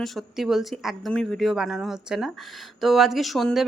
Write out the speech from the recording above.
সত্যি বলছি একদমই ভিডিও বানানো হচ্ছে না। তো আজকে সন্ধে।